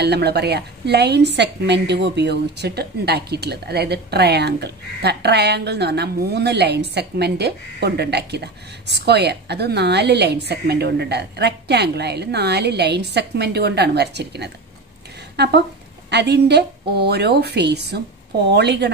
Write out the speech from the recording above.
നമ്മൾ പറയാ line segment ഉപയോഗിച്ചിട്ട് ഉണ്ടാക്കിയിട്ടുള്ളത്. അതായത് ട്രയാങ്കിൾ. ട്രയാങ്കിൾ എന്ന് പറഞ്ഞാൽ 3 ലൈൻ സെഗ്മെന്റ് കൊണ്ടുണ്ടാക്കിയതാണ്. സ്ക്വയർ അത് 4 ലൈൻ സെഗ്മെന്റ് കൊണ്ടുണ്ടാക്കി. റെക്ടാങ്കിൾ ആയാലും 4 ലൈൻ സെഗ്മെന്റ് കൊണ്ടാണ് വരച്ചിരിക്കുന്നത്. അപ്പം അതിന്റെ ഓരോ ഫേസും പോളിഗൺ.